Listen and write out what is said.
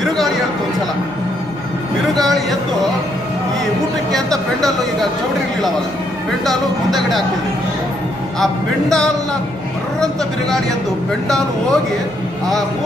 ಬಿರುಗಾಳಿ ಹೇಳ್ತು ಒಂದ್ಸಲ. ಬಿರುಗಾಳಿ ಎದ್ದು ಈ ಊಟಕ್ಕೆ ಅಂತ ಪೆಂಡಾಲು, ಈಗ ಚೌಡಿ ಇರಲಿಲ್ಲ ಅವಾಗ, ಪೆಂಡಾಲು ಮುಂದೆಗಡೆ ಹಾಕ್ತಿದ್ವಿ. ಆ ಪೆಂಡಾಲ್ನ ಬರ್ರಂತ ಬಿರುಗಾಳಿ ಎದ್ದು ಪೆಂಡಾಲು ಹೋಗಿ ಆ.